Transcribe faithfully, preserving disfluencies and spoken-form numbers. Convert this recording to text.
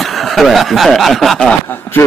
对对啊，只。